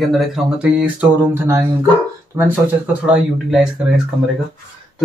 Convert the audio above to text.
के अंदर रख रहा हूँ। तो ये स्टोर रूम था नानी उनका, तो मैंने सोचा इसको थोड़ा यूटिलाइज करें इस कमरे का। तो।